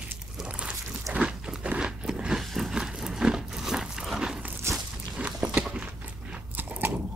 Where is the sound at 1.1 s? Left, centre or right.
Right.